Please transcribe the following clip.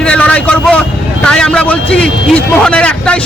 লড়াই করব। তাই আমরা বলছি, ইস্টমোহনের একটাই।